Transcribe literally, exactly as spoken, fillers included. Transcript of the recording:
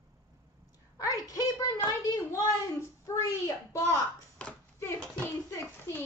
All right, Caper ninety-one's free box fifteen sixteen.